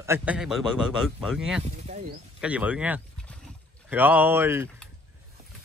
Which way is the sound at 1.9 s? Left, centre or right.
Right.